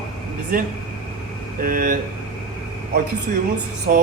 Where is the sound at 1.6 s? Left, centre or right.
Right.